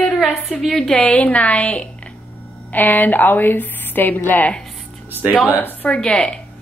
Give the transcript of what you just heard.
Good rest of your day, night, and always stay blessed. Stay blessed. Don't forget.